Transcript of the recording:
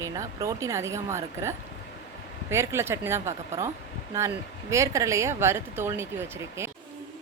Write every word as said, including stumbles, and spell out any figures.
அப்படின்னா ப்ரோட்டீன் அதிகமாக இருக்கிற வேர்க்கடலை சட்னி தான் பார்க்க போகிறோம். நான் வேர்க்கடலையை வறுத்து தோல் நீக்கி வச்சுருக்கேன்.